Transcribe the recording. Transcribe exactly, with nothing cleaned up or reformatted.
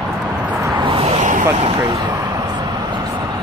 Fucking crazy.